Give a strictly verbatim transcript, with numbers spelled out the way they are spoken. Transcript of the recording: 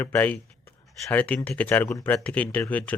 প্রায় সাড়ে তিন থেকে চার গুণ প্রার্থীকে ইন্টারভিউয়ের জন্য।